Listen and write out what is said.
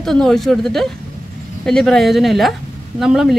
ഒന്നും ഒഴിച്ചു കൊടുത്തിട്ട് വലിയ പ്രയോജനമില്ല. നമ്മൾ.